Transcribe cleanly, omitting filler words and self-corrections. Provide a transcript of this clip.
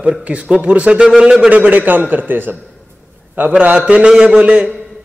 पर किसको फुर्सत है बोलने, बड़े बड़े काम करते हैं सब, अब आते नहीं है बोले।